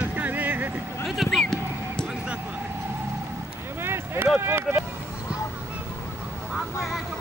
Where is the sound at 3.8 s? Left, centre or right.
Right.